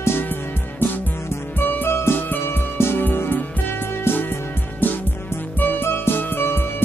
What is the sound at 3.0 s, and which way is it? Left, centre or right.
Music, left.